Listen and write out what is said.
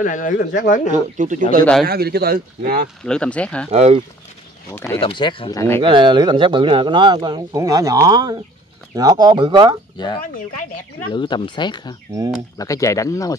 Cái này là lưỡi tầm sét lớn nè. Chú Tư, áo gì đi chú Tư? Nè. Lưỡi tầm sét hả? Ừ. Ủa, cái lưỡi tầm sét hả? Ừ, cái này là lưỡi tầm sét bự nè, nó cũng nhỏ nhỏ, nhỏ có bự có. Dạ. Có nhiều cái đẹp lắm. Lưỡi tầm sét hả? Ừ. Là cái chày đánh nó.